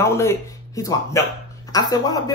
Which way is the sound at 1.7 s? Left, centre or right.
Centre.